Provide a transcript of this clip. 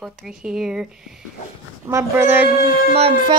3 here. My brother.